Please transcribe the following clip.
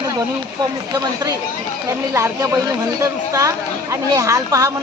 दोन्ही उपमुख्यमंत्री यांनी लाडक्या बहिणी म्हणते नुसता आणि हे हाल पहा.